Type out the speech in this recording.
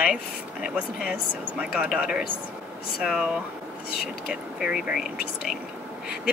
Life, and it wasn't his, it was my goddaughter's. So this should get very, very interesting. The